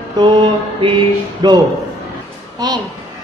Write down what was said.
2, 3, go. 10.